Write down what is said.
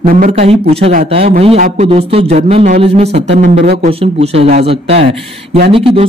Number का ही पूछा जाता है। वहीं आपको दोस्तों जनरल नॉलेज में 70 नंबर का क्वेश्चन पूछा जा सकता है। यानी कि दोस्तों।